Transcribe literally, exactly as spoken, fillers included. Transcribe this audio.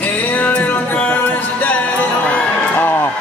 Hey, little girl, is your daddy home? Oh.